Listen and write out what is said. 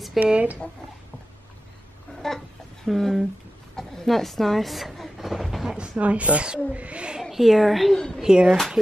Bed. That's nice. That's nice. Here, here.